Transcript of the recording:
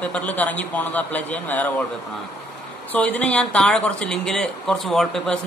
പേപ്പറിൽ കറങ്ങി പോണത് അപ്ലൈ ചെയ്യാൻ വേറെ വാൾപേപ്പറാണ്. സോ ഇതിന് ഞാൻ താഴെ കുറച്ച് ലിങ്കിൽ കുറച്ച് വാൾപേപ്പേഴ്സിന്റെ